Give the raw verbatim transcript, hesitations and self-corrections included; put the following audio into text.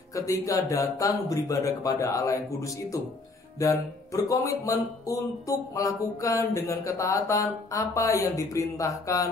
ketika datang beribadah kepada Allah yang kudus itu, dan berkomitmen untuk melakukan dengan ketaatan apa yang diperintahkan.